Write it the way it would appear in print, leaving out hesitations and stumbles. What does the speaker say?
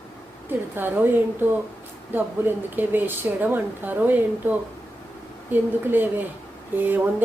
తిడతారో ఏంటో, డబ్బులు ఎందుకే వేస్ట్ చేయడం అంటారో ఏంటో. ఎందుకు లేవే, ఏముంది.